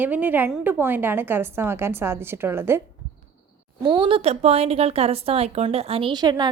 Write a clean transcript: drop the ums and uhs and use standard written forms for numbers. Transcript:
നെവിന് 2 പോയിന്റാണ് കരസ്ഥമാക്കാൻ സാധിച്ചിട്ടുള്ളത്. 3 പോയിന്റുകൾ കരസ്ഥമാക്കിക്കൊണ്ട് അനീഷേട്ടനാണ്.